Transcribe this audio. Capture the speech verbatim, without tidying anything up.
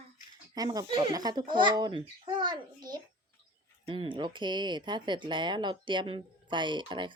ให้มันกรอบๆนะคะทุกคน ห่อนกิฟ อืม โอเค ถ้าเสร็จแล้วเราเตรียมใส่อะไร